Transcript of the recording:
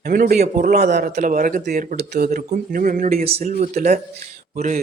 நம்மளுடைய பொருளாதாரத்தில் பரக்கத்தை ஏற்படுத்துவதற்கும், இன்னும் நம்மளுடைய செல்வத்தில் ஒரு.